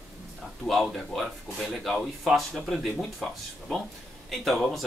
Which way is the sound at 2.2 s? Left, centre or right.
Centre.